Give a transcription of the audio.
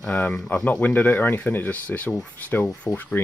I've not windowed it or anything, it's all still full screen.